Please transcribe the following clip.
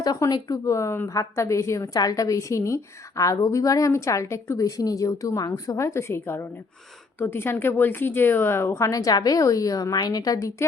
তখন একটু ভাতটা বেশি, চালটা বেশি নিই, আর রবিবারে আমি চালটা একটু বেশি নিই, যেহেতু মাংস হয় তো সেই কারণে। তো তিশানকে বলছি যে ওখানে যাবে ওই মাইনেটা দিতে।